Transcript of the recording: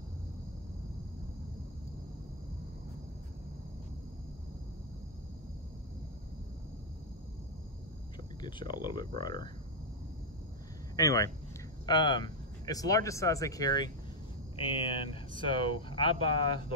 Try to get y'all a little bit brighter. Anyway, it's the largest size they carry, and so I buy the